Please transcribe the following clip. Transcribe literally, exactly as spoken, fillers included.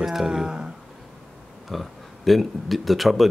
Tell you. Uh, then the, the trouble.